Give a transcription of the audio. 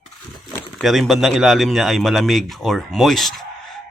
Pero yung bandang ilalim niya ay malamig or moist.